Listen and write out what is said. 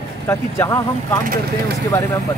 ताकि जहां हम काम करते हैं उसके बारे में हम।